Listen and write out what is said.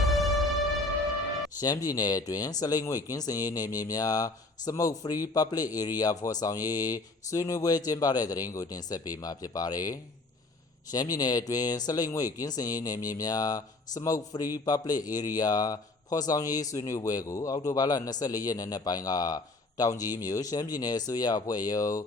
ရှမ်းပြည်နယ်အတွင်းဆေးလိပ်ငွေ့ကင်းစင်ရေးနယ်မြေများ Smoke Free Public Area ဖော်ဆောင်ရေးဆွေးနွေးပွဲကျင်းပတဲ့သတင်းကိုတင်ဆက်ပေးမှာဖြစ်ပါတယ်။ရှမ်းပြည်နယ်အတွင်းဆေးလိပ်ငွေ့ကင်းစင်ရေးနယ်မြေများ Smoke Free Public Area ဖော်ဆောင်ရေးဆွေးနွေးပွဲကိုအောက်တိုဘာလ24ရက်နေ့နံနက်ပိုင်းကတောင်ကြီးမြို့ရှမ်းပြည်နယ်အစိုးရအဖွဲ့ရုံး။